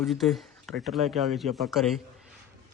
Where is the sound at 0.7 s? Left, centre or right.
Right.